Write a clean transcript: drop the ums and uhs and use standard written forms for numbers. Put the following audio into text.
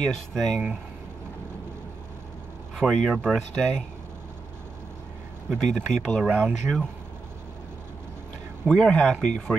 Thing for your birthday would be the people around you. We are happy for